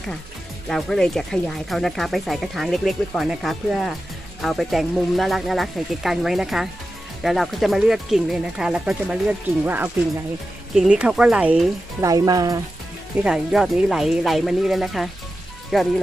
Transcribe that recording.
ค่ะ เราก็เลยจะขยายเขานะคะ ไปใส่กระถางเล็กๆไว้ก่อนนะคะ เพื่อเอาไปแต่งมุมน่ารักน่ารักใส่แจกันไว้นะคะ แล้วเราก็จะมาเลือกกิ่งเลยนะคะ แล้วก็จะมาเลือกกิ่งว่าเอากิ่งไหน กิ่งนี้เขาก็ไหลไหลมานี่ค่ะ ยอดนี้ไหลไหลมานี่แล้วนะคะ ยอดนี้